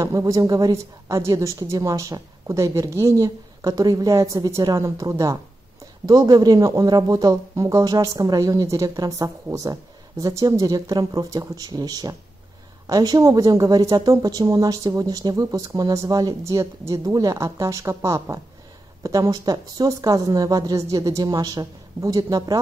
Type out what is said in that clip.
Мы будем говорить о дедушке Димаша Кудайбергене, который является ветераном труда. Долгое время он работал в Мугалжарском районе директором совхоза, затем директором профтехучилища. А еще мы будем говорить о том, почему наш сегодняшний выпуск мы назвали «Дед, дедуля, Аташка, папа», потому что все сказанное в адрес деда Димаша будет направлено.